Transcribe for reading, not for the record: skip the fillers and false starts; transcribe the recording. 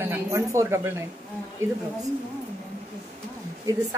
1499. இது ப்ளவுஸ். இது.